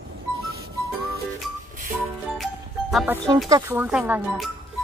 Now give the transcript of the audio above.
아빠 진짜 좋은 생각이야.